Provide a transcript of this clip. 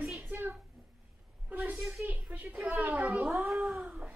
Feet too. Push with your feet. Push with your feet, buddy. Wow.